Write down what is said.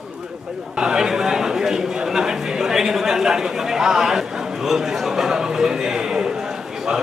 Loan తీసుకోకుండా కొంతమంది.